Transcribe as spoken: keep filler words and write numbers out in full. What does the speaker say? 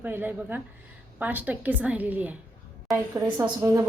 पहिला आहे बघा, पाच टक्केच राहिलेली आहे. इकडे सासूबाईंना.